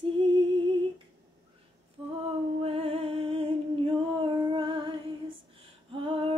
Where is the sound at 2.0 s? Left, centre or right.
Right.